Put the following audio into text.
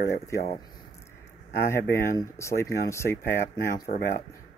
That with y'all. I have been sleeping on a CPAP now for about